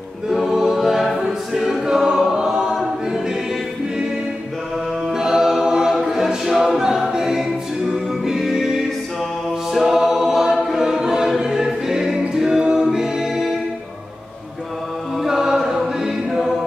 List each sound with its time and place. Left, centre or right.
0.3 s choir: centre
5.1 s a capella: centre
7.9 s music: centre
9.7 s choir: centre
15.2 s a capella: centre